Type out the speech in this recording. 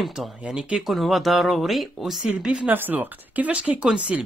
Temps، يعني كيكون هو ضروري وسلبي في نفس الوقت. كيفاش كيكون سلبي؟